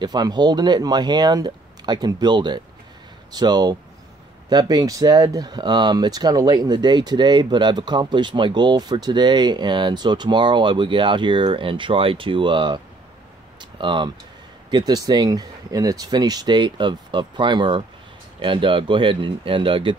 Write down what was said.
If I'm holding it in my hand, I can build it. So that being said, it's kind of late in the day today, but I've accomplished my goal for today, and so tomorrow I will get out here and try to get this thing in its finished state of primer, and go ahead and get